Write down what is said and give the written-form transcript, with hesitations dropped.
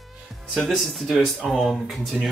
So this is Todoist on Continuum.